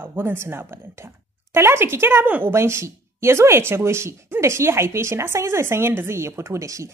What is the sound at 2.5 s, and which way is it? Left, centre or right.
Speech, right.